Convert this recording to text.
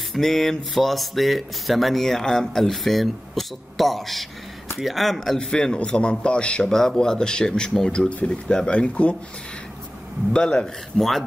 2.8 عام 2016. في عام 2018 شباب، وهذا الشيء مش موجود في الكتاب عندكم، بلغ معدل.